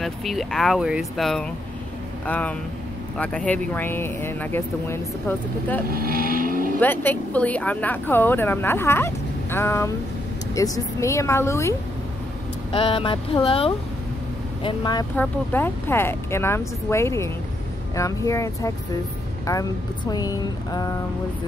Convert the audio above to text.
A few hours though, like a heavy rain, and I guess the wind is supposed to pick up. But thankfully, I'm not cold and I'm not hot. It's just me and my Louis, my pillow, and my purple backpack, and I'm just waiting. And I'm here in Texas. I'm between, what is this?